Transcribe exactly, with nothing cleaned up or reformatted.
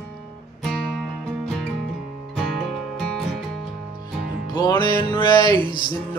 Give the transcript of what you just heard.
Born and raised in